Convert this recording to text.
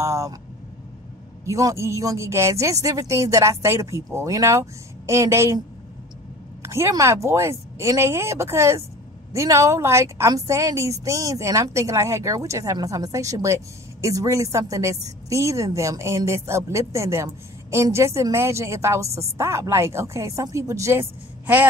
You gonna eat, you gonna get gas. Just different things that I say to people, you know, and they hear my voice in their head because, you know, like I'm saying these things and I'm thinking like, hey girl, we're just having a conversation, but it's really something that's feeding them and that's uplifting them. And just imagine if I was to stop, like, okay, some people just have